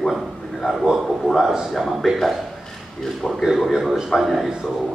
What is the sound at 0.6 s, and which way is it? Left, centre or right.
A man's voice, centre.